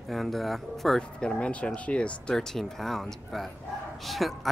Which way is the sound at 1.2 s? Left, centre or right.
Centre.